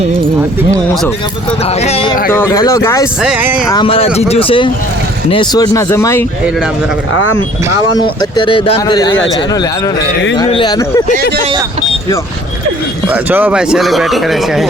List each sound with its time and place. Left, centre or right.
1.6 s speech: left
2.3 s speech: centre
3.2 s speech: centre
3.7 s speech: left
8.2 s speech: left
13.1 s speech: centre